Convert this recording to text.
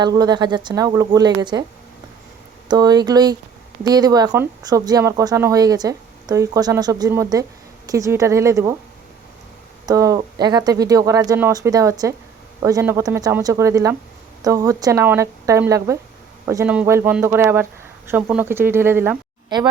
চালগুলো দেখা যাচ্ছে না, ওগুলো গলে গেছে। তো এইগুলোই দিয়ে দেবো এখন। সবজি আমার কষানো হয়ে গেছে, তো এই কষানো সবজির মধ্যে খিচুড়িটা ঢেলে দেবো। তো এক হাতে ভিডিও করার জন্য অসুবিধা হচ্ছে, ওই জন্য প্রথমে চামচে করে দিলাম। তো হচ্ছে না, অনেক টাইম লাগবে, ওই জন্য মোবাইল বন্ধ করে আবার সম্পূর্ণ খিচুড়ি ঢেলে দিলাম। এবার।